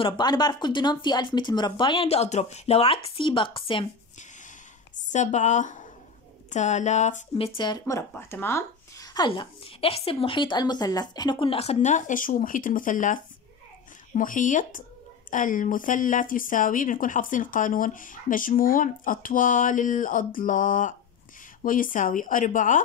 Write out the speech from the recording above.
مربع. أنا بعرف كل دونم فيه 1000 متر مربع، يعني بدي أضرب، لو عكسي بقسم. 7000 متر مربع. تمام. هلا احسب محيط المثلث. إحنا كنا أخذنا إيش هو محيط المثلث؟ محيط المثلث يساوي، بنكون حافظين القانون، مجموع أطوال الأضلاع، ويساوي 4.